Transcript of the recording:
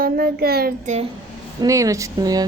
Onu gördü. Neyin uçtuğunu?